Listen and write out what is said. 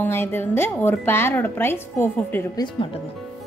இது வந்து ஒரு பேரோட ப்ரைஸ் 450 ருபீஸ் மட்டும்தான்.